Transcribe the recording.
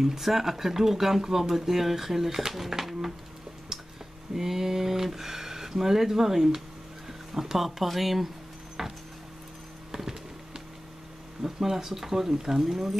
נמצא. הכדור גם כבר בדרך אליכם. מלא דברים. הפרפרים. לא יודעת מה לעשות קודם, תאמינו לי.